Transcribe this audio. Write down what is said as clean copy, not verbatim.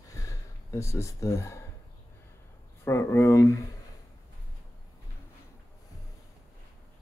This is the front room.